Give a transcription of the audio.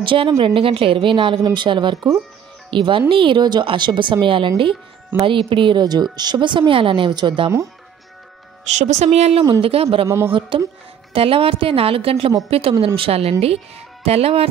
మధ్యాహ్నం 2:24 వరకు. ఇవన్నీ ఈరోజు అశుభ సమయాలండి. మరి ఇప్పుడు ఈరోజు శుభ సమయాలు అనేవి చూద్దాము. శుభ సమయాల్లో ముందుగా బ్రహ్మముహూర్తం తెల్లవారితే 4:39 నుండి తెల్లవారితే.